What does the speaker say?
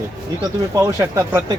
इथं तुम्ही पाहू शकता प्रत्येक.